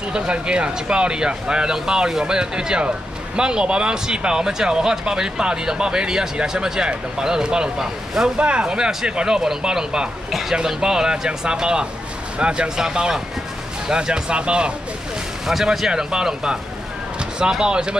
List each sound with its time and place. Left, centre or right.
0.1 s speech: right
7.8 s speech: centre
8.4 s speech: right
8.6 s speech: right
12.6 s speech: centre
15.4 s speech: centre
15.9 s speech: right